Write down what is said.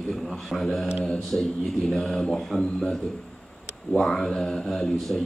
Ala Sayyidina Muhammad wa ala ali.